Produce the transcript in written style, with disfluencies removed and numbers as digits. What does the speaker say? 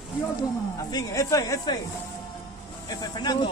Y otro más. Así, F, F. F, Fernando.